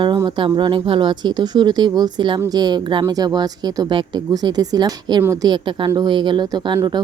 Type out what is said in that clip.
রহমতে আমরা অনেক ভালো আছি। তো শুরুতেই বলছিলাম যে গ্রামে যাব আজকে, তো ব্যাগটা গুছাইতেছিলাম, এর মধ্যেই একটা কাণ্ড হয়ে গেল। তো কাণ্ডটা